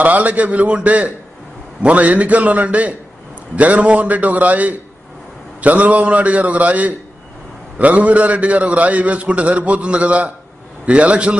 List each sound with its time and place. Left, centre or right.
0.0 s a man's voice: right